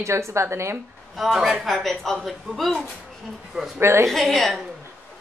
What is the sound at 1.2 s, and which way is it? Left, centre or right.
Speech, centre.